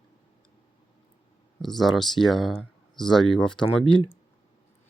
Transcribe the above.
Зараз я завів автомобіль.